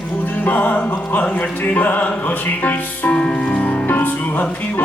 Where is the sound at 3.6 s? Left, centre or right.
Left.